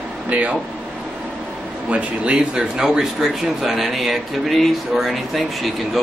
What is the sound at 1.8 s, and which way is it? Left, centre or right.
Speech, centre.